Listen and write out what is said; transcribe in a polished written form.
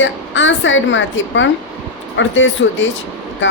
આ સાઈડમાંથી પણ અડધે સુધી જ.